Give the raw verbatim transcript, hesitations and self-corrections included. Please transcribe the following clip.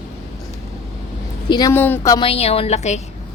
Tingnan mo ang kamay niya, ang laki.